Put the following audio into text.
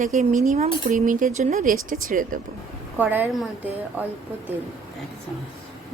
এটাকে মিনিমাম 20 মিনিটের জন্য রেস্টে ছেড়ে দেবো। কড়াইয়ের মধ্যে অল্প তেল, 1 চামচ।